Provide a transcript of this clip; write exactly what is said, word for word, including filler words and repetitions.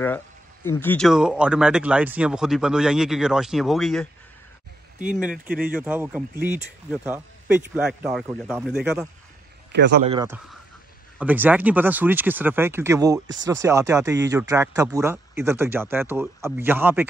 इनकी जो automatic lights हैं वो खुद ही बंद हो जाएंगी क्योंकि रोशनी अब हो गई है। तीन मिनट के लिए जो था वो कंप्लीट जो था pitch black dark हो गया था। आपने देखा था कैसा लग रहा था। अब एग्जैक्ट नहीं पता सूरज किस तरफ है क्योंकि वो इस तरफ से आते आते ये जो ट्रैक था पूरा इधर तक जाता है, तो अब यहाँ पे।